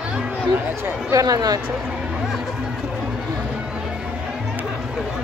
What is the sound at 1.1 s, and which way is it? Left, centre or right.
Speech, right.